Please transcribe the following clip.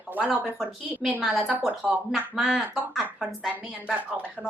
เพราะว่าเราเป็นคนที่เมนมาแล้วจะปวดท้องหนักมาก ต้องอัด Ponstan ไม่งั้นแบบออกไปข้างนอก